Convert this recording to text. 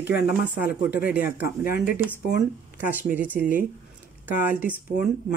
വേണ്ട മസാലക്കൂട്ട് റെഡിയാക്കാം. 2 teaspoon Kashmiri chilli, 1/4 teaspoon.